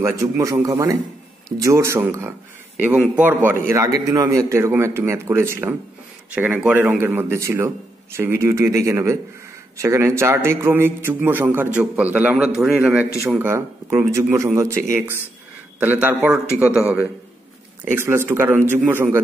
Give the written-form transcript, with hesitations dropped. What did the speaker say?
যুগ্ম সংখ্যা মানে জোড় সংখ্যা এবং পরপর। এর আগের দিনও আমি একটা এরকম একটি ম্যাথ করেছিলাম, সেখানে গড়ের অঙ্কের মধ্যে ছিল, সেই ভিডিওটিও দেখে নেবে। সেখানে চারটি ক্রমিক যুগ্ম সংখ্যার যোগফল, তাহলে আমরা ধরে নিলাম একটি সংখ্যা যুগ্ম সংখ্যা হচ্ছে এক্স, তাহলে তারপরটি কত হবে? X plus 2, কারণ যুগ্ম সংখ্যা।